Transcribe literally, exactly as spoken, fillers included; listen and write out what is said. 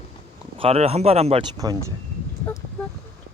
발을 한 발 한 발 짚어 이제.